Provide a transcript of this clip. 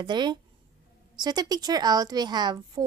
So to picture out, we have